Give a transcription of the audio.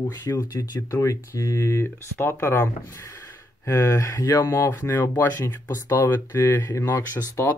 Hilti T3 статора. Я мав необачність поставити інакше статор.